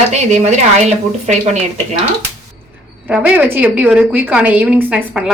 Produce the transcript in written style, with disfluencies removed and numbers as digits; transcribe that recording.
எல்லாத்தையும் இதே மாதிரி ஆயிலில் போட்டு ஃப்ரை பண்ணி எடுத்துக்கலாம். ரவையை வச்சு எப்படி ஒரு குயிக்கான ஈவினிங் ஸ்நாக்ஸ் பண்ணலாம்.